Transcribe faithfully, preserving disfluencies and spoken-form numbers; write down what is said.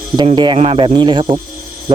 แดงๆมาแบบนี้เลยครับผม